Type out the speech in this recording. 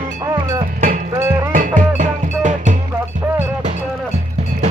गुण करीतो संकटी भक्त रक्षण.